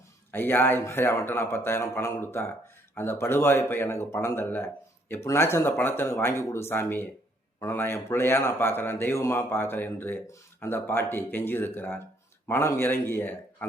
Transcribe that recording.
ஐயா, இது மாதிரி அவன்கிட்ட நான் 10,000 பணம் கொடுத்தேன், அந்த படுபாவி பையன் எனக்கு பணம் தரல, எப்படின்னாச்சும் அந்த பணத்தை எனக்கு வாங்கி கொடு சாமி, உன்னை நான் என் பிள்ளையா நான் பார்க்குறேன், தெய்வமாக பார்க்குறேன் என்று அந்த பாட்டி கெஞ்சியிருக்கிறார். மனம் இறங்கிய.